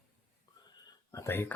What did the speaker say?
आता हे.